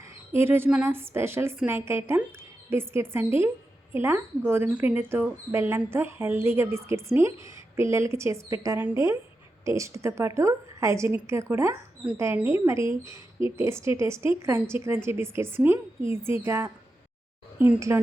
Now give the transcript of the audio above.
ఈరోజు మన special snack item biscuits అండి. ఇలా గోధుమ పిండితో బెల్లంతో హెల్తీగా బిస్కెట్స్ని పిల్లలకి చేసి పెట్టారండి. టేస్ట్తో పాటు హైజీనిక్గా కూడా ఉంటాయండి. మరి ఈ tasty tasty crunchy crunchy బిస్కెట్స్ని ఈజీగా ఇంట్లో.